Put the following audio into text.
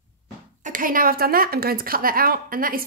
Okay, now I've done that, I'm going to cut that out, and that is